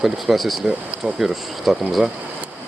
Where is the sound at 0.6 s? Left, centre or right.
Right.